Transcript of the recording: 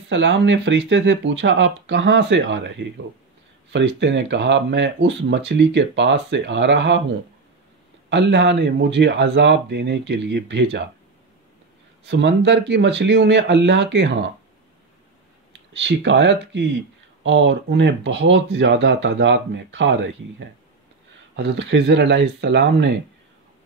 सलाम ने फरिश्ते से पूछा, आप कहाँ से आ रहे हो? फरिश्ते ने कहा, मैं उस मछली के पास से आ रहा हूँ, अल्लाह ने मुझे अज़ाब देने के लिए भेजा। समंदर की मछलियों ने अल्लाह के यहाँ शिकायत की और उन्हें बहुत ज़्यादा तादाद में खा रही हैं। हज़रत खिज़र अलैहिस्सलाम ने।